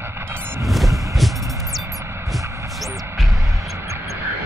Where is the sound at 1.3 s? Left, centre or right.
Right.